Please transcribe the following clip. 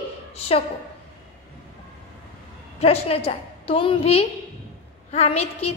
શકો. પ્રશ્ન 4, તુમ ભી હામિદ કી.